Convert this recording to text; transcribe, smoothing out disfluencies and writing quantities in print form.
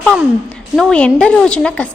పాపం, నువ్వు ఎండ రోజున.